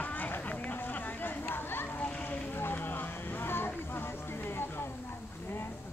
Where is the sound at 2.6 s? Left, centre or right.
Left.